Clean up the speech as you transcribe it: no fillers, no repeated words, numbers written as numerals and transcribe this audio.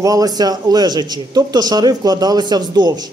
Лежачи, тобто шари вкладалися вздовж.